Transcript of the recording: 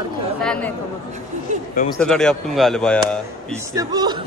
Ben de yapamadım. Ben bu sefer yaptım galiba ya. Bir iki. İşte bu.